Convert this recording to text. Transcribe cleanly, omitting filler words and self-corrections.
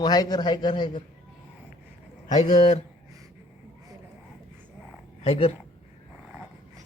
हाय कर, हाय कर, हाय कर, हाय कर, हाय कर.